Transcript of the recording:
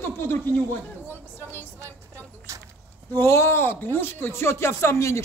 Под руки не уводил. Он по сравнению с вами прям душка. О, душка, чё-то я в сомнениях.